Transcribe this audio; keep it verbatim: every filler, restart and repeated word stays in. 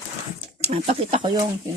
Ah, pakita ko yung